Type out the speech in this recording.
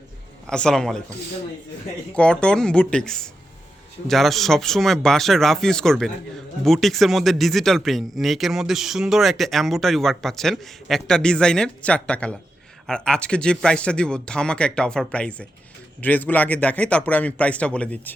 আসসালামু আলাইকুম। Cotton boutiques, যারা সবসময় বাসায় রাফ ইউজ করবেন, বুটিক্সের মধ্যে ডিজিটাল প্রিন্ট, নেকের মধ্যে সুন্দর একটা এমব্রয়ডারি ওয়ার্ক পাচ্ছেন, একটা ডিজাইনের চারটা কালার। আর আজকে যে প্রাইসটা দিব ধামাকা একটা অফার প্রাইসে। ড্রেসগুলো আগে দেখাই, তারপরে আমি প্রাইসটা বলে দিচ্ছি।